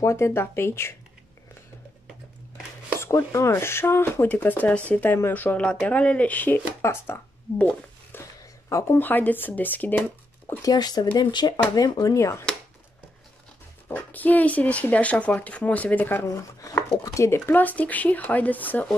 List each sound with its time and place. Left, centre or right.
0.0 s speech: left
3.3 s speech: left
6.8 s speech: left
8.4 s a sound: left
9.0 s speech: left
10.6 s speech: left
11.7 s speech: left
12.2 s speech: left
13.8 s speech: left
17.0 s speech: left